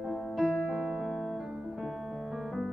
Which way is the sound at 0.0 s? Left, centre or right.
Centre.